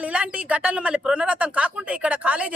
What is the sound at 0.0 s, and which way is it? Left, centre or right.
Speech, centre.